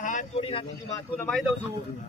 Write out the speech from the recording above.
હાથ જોડીને હાથથી માથું નમાઈ દઉં છું.